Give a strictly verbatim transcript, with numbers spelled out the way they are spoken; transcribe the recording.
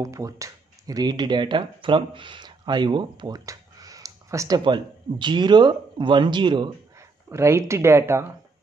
Port. Read data from I O port. First of all, zero one zero write data.